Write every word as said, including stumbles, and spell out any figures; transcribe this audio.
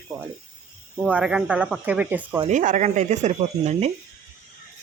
ఓ అరగంట అలా పక్క పెట్టేసుకోవాలి. అరగంట అయితే సరిపోతుందండి.